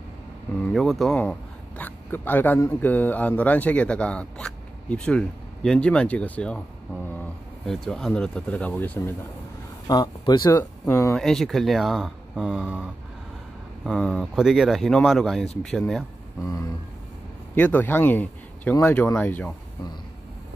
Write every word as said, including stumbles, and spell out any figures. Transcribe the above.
음, 요것도 딱 그 빨간 그, 아, 노란색에다가 딱 입술 연지만 찍었어요. 어, 좀 안으로 또 들어가 보겠습니다. 아, 벌써 어, 엔시클리아 어, 어, 코데게라 히노마루가 아니었으면 피었네요. 음, 이것도 향이 정말 좋은 아이죠. 음.